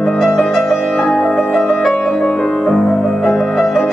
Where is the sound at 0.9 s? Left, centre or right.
Centre.